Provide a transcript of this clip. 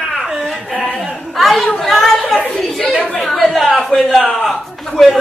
Hai un'altra figlia? Sì, quella.